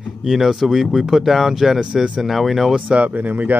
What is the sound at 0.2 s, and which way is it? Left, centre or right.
Speech, centre.